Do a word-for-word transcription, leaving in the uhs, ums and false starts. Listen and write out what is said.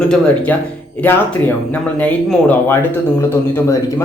തൊണ്ണൂറ്റൊമ്പത് അടിക്കുക, രാത്രിയാവും, നമ്മൾ നൈറ്റ് മോഡാവും. അടുത്ത് നിങ്ങൾ തൊണ്ണൂറ്റൊമ്പത് അടിക്കുമ്പോൾ.